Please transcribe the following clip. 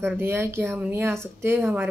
कर दिया है कि हम नहीं आ सकते, हमारे।